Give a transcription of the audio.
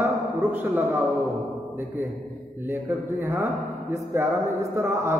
वृक्ष लगाओ। देखिए लेखक जी यहाँ इस प्यारा में इस तरह।